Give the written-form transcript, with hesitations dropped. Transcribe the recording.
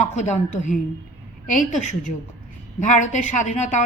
নখদন্তহীন। এই তো সুযোগ। ভারতের স্বাধীনতা।